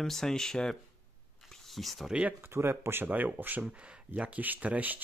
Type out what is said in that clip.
Sensie historyjek, które posiadają owszem jakieś treści.